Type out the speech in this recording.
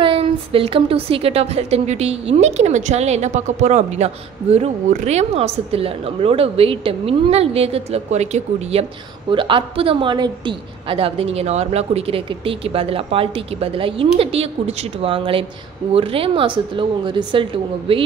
Friends, welcome to Secret of Health and Beauty. இன்றைக்கி நம்ம சேனலில் என்ன பார்க்க போகிறோம் அப்படின்னா, வெறும் ஒரே மாதத்தில் நம்மளோட வெயிட்டை மின்னல் வேகத்தில் குறைக்கக்கூடிய ஒரு அற்புதமான டீ. அதாவது நீங்கள் நார்மலாக குடிக்கிற டீக்கு பதிலாக, பால் டீக்கு பதிலாக இந்த டீயை குடிச்சிட்டு வாங்களேன். ஒரே மாதத்தில் உங்கள் ரிசல்ட், உங்கள் வெயிட்.